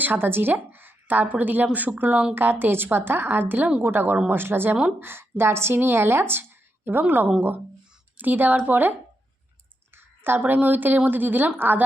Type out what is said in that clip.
সাদা জিরে, তারপরে দিলাম শুকনো লঙ্কা, তেজপাতা, আর দিলাম গোটা গরম মশলা যেমন দারচিনি, এলাচ এবং লবঙ্গ। দিয়ে দেওয়ার পরে তারপরে আমি ওই তেলের মধ্যে দিয়ে দিলাম আদা।